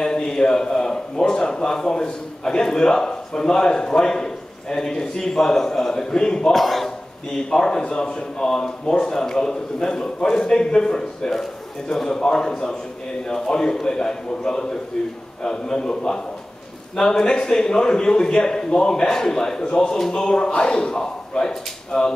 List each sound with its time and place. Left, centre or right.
0.0 s a man's voice: centre
6.5 s a man's voice: centre
7.3 s a man's voice: centre